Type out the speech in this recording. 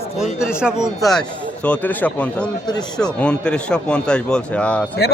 2950। 3450। 2900। 2950 বলছে। আচ্ছা।